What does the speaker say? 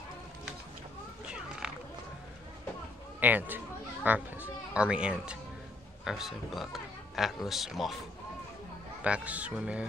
Ant, Armpit, Army Ant, Arson Bug, Atlas Moth, Back Swimmer.